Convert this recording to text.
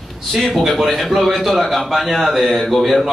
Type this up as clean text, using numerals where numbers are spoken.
Sí, porque por ejemplo ves toda la campaña del gobierno.